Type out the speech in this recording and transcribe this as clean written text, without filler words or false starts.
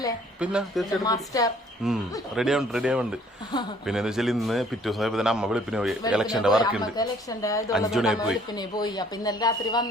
പിന്നെ തീർച്ചയായിട്ടും. Master. Ready ആവുന്നുണ്ട്, റെഡി ആവുന്നുണ്ട്. പിന്നെ എന്താ വെച്ചാൽ ഇന്ന് പിറ്റേ ദിവസം ആയപ്പോ തന്നെ അമ്മ വെളുപ്പിനെ പോയി, ഇലക്ഷന്റെ വർക്ക് ഉണ്ട്. ഇലക്ഷന്റെ 5 മണിയായി പോയി. വെളുപ്പിനെ പോയി. അപ്പൊ ഇന്നലെ രാത്രി.